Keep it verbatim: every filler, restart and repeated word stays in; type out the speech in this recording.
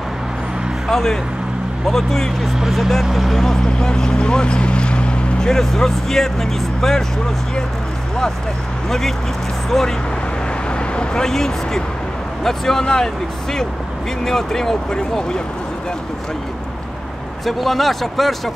Але, балотуючись президентом в дев'яносто першому році, через роз'єднаність, першу роз'єднаність, власне, в новітній історії українських національних сил, він не отримав перемогу як президент України. Це була наша перша